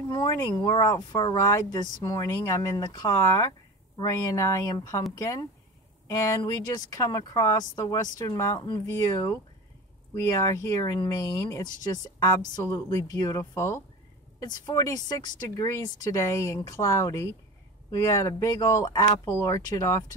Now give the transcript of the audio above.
Good morning. We're out for a ride this morning. I'm in the car, Ray and I and Pumpkin, and we just come across the Western Mountain View. We are here in Maine. It's just absolutely beautiful. It's 46 degrees today and cloudy. We got a big old apple orchard off to